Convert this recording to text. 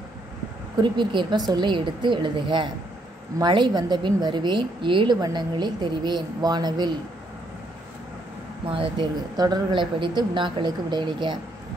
குறிப்பிற்கேற்ப சொல்லை எடுத்து எழுதுக. மழை வந்தபின் வருவேன், ஏழு வண்ணங்களில் தெரிவேன். வானவில். மாத தேர்வு. தொடர்களை படித்து வினாக்களுக்கு விடையளிக்க.